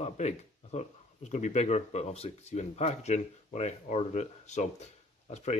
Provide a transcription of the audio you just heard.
That big. I thought it was going to be bigger, but obviously you can see in the packaging when I ordered it. So that's pretty.